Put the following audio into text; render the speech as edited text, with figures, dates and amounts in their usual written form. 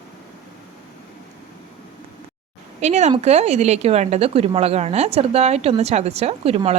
ഇനി നമുക്ക് ഇതിലേക്ക് വേണ്ടത് കുരുമുളകാണ്. ചെറുതായിട്ടൊന്ന് ചതച്ച കുരുമുളക്.